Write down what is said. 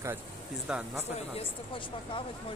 Пизда, нахуй это надо? Стой, если ты хочешь похавать, можешь.